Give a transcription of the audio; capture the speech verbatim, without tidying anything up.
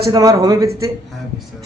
আছে তোমার হোমিওপ্যাথিতে? হ্যাঁ, বিশ্বাস।